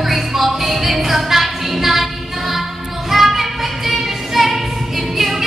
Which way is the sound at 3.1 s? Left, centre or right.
Centre.